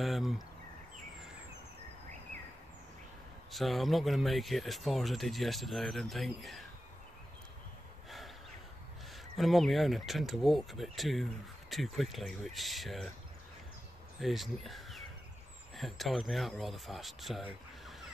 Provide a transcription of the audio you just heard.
So I'm not going to make it as far as I did yesterday, I don't think. When I'm on my own, I tend to walk a bit too quickly, which it tires me out rather fast. So.